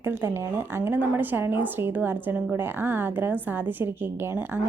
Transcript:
തന്നെയാണ്. അങ്ങനെ നമ്മുടെ ശരണ്യയും ശ്രീതു അർജുനും കൂടെ ആ ആഗ്രഹം സാധിച്ചിരിക്കുകയാണ്. അങ്ങനെ.